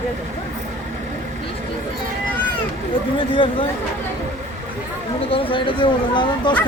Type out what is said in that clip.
তুমি ঠিক আছে, তুমি তো কোনো সাইডে। 10।